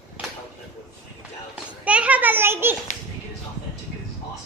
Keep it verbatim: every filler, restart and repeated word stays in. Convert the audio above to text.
Help them with any doubts or They have a like this. Make it as authentic as possible.